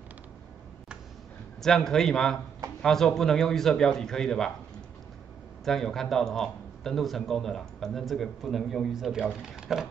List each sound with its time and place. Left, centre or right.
1.6 s speech: centre
5.7 s a man's voice: centre